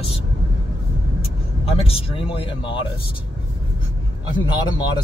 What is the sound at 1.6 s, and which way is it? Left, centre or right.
Speech, left.